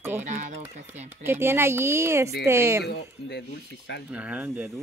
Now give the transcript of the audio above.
Que tiene allí, De río, de dulce y sal. Ajá, de dulce.